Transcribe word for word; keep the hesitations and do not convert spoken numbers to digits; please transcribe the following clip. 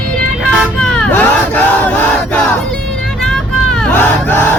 Dhaka. Dhaka, Dhaka. Delhi না ঢাকা। ঢাকা।